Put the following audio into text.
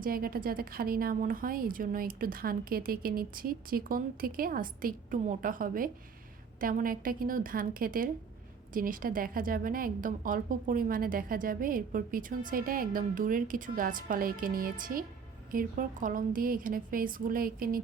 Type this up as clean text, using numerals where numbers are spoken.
জায়গাটা যাতে খালি না মনে হয় এই জন্য একটু ধান খেতে এঁকে নিচ্ছি। চিকন থেকে আস্তে একটু মোটা হবে, তেমন একটা কিন্তু ধান ক্ষেতের জিনিসটা দেখা যাবে না, একদম অল্প পরিমাণে দেখা যাবে। এরপর পিছন সাইডে একদম দূরের কিছু গাছপালা এঁকে নিয়েছি। এরপর কলম দিয়ে এখানে ফেসগুলো এঁকে নিচ্ছি।